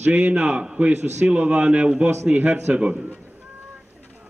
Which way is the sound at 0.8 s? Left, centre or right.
Right.